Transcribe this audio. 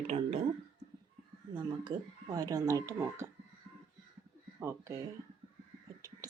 നമുക്ക് ഓരോന്നായിട്ട് നോക്കാം. ഓക്കെ. പറ്റിയിട്ട്.